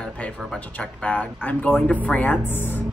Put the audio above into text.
I had to pay for a bunch of checked bags. I'm going to France.